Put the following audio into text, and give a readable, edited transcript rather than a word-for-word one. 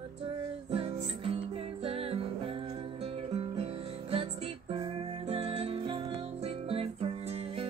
Water that's thicker than blood, that's deeper than love with my friend.